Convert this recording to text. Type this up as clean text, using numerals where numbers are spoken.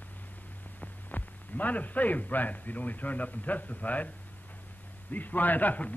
You might have saved Brant if he'd only turned up and testified. Leastwise, that's what